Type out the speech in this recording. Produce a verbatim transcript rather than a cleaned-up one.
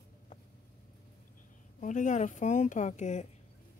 Oh, they got a phone pocket.